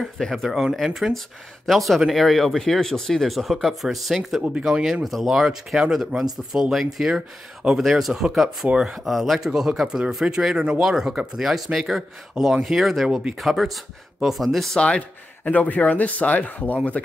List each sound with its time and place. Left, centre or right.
0.0 s speech: centre
0.6 s speech: centre
4.4 s speech: centre
5.0 s speech: centre
9.0 s speech: centre
9.5 s speech: centre
14.8 s a man's voice: centre
15.4 s speech: left